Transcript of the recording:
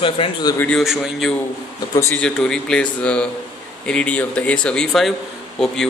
My friends, was a video showing you the procedure to replace the LED of the Acer V5. Hope you